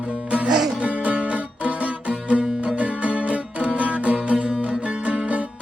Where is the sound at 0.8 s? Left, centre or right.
Right.